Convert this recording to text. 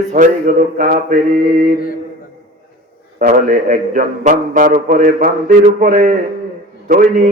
হয়ে গেল কাফেরিন। তাহলে একজন বান্দার উপরে, বান্দির উপরে দৈনিক।